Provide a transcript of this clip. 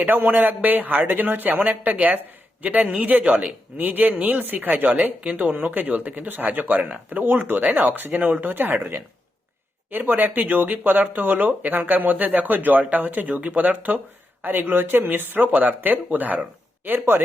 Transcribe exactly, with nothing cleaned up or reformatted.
এটাও মনে রাখবে, হাইড্রোজেন হচ্ছে এমন একটা গ্যাস যেটা নিজে জ্বলে, নিজে নীল শিখায় জ্বলে, কিন্তু অন্যকে জ্বলতে কিন্তু সাহায্য করে না। তাহলে উল্টো, তাই না? অক্সিজেনের উল্টো হচ্ছে হাইড্রোজেন। এরপরে একটি যৌগিক পদার্থ হলো, এখানকার মধ্যে দেখো জলটা হচ্ছে যৌগিক পদার্থ, আর এগুলো হচ্ছে মিশ্র পদার্থের উদাহরণ। এরপরে।